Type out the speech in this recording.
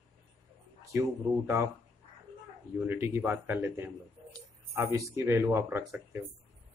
Cube root of unity की बात कर लेते हैं हम लोग। अब इसकी वैल्यू आप रख सकते हो।